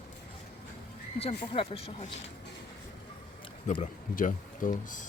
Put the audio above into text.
Idziemy po chleb jeszcze, chodź. Dobra, gdzie? To.